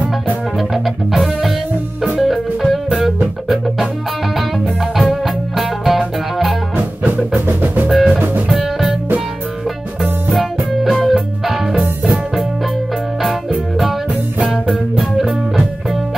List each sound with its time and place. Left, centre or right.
0.6 s music: centre
5.2 s music: centre
6.8 s music: right
7.9 s music: centre
10.3 s music: centre
14.5 s music: centre